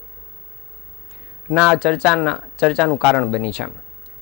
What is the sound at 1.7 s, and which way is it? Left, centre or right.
Speech, centre.